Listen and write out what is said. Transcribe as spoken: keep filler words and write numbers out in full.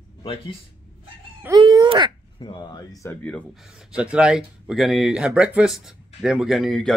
Blow kiss. Oh, you're so beautiful. So today we're going to have breakfast, then we're going to go.